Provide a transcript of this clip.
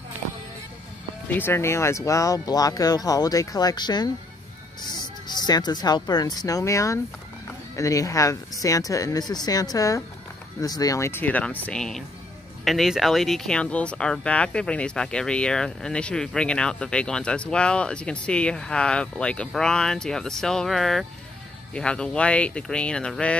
These are new as well. Blocko Holiday Collection. Santa's Helper and Snowman. And then you have Santa and Mrs. Santa. And this is the only two that I'm seeing. And these LED candles are back. They bring these back every year, and they should be bringing out the big ones as well. As you can see, you have like a bronze, you have the silver, you have the white, the green, and the red.